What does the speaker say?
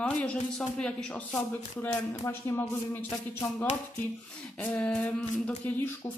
Jeżeli są tu jakieś osoby, które właśnie mogłyby mieć takie ciągotki do kieliszków,